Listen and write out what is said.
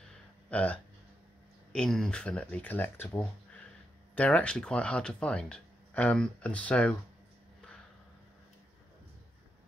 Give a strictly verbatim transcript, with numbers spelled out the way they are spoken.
uh, infinitely collectible, they're actually quite hard to find. Um, and so